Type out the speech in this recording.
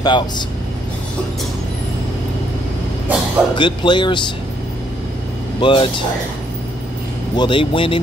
Outs. Good players, but will they win any?